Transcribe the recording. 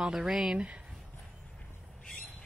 All the rain.